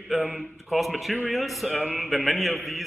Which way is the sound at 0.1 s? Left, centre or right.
Centre.